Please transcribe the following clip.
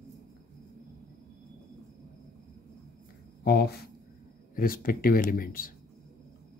Of respective elements.